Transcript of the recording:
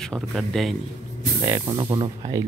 সরকার দেয়নি বা এখনও কোনো ফাইল।